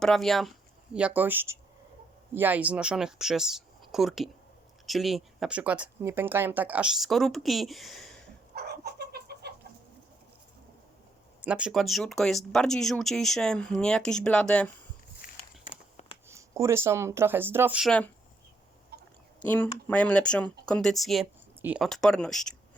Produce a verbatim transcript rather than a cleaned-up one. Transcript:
Poprawia jakość jaj znoszonych przez kurki. Czyli na przykład nie pękają tak aż skorupki. Na przykład żółtko jest bardziej żółciejsze, nie jakieś blade. Kury są trochę zdrowsze i mają lepszą kondycję i odporność.